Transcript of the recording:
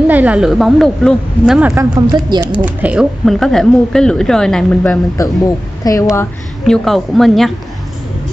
Đây là lưỡi bóng đục luôn. Nếu mà các anh không thích dạng buộc thẻo, mình có thể mua cái lưỡi rời này mình về mình tự buộc theo nhu cầu của mình nha.